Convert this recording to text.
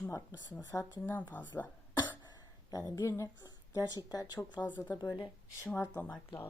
Şımartmışsınız haddinden fazla. Yani birini gerçekten çok fazla da böyle şımartmamak lazım.